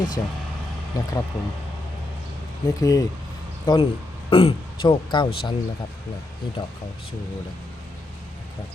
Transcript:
เชียว นะครับผม นี่คือต้น โชคเก้าชั้นนะครับนะนี่ดอกเขาชูเลย นะครับ